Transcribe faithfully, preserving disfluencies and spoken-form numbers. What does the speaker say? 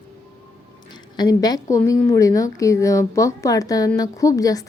आणि बॅक कोमिंगमुळे ना की पफ पाडताना खूप जास्त.